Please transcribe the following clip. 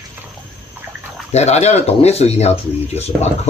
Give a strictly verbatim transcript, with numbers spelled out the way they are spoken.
在大家在动的时候一定要注意，就是把口。